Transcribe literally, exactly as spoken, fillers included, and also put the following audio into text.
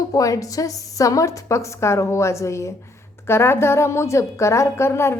Point છે, સમર્થ પક્ષકારો હોવા જોઈએ. કરાર ધારા મુજબ કરાર કરનાર.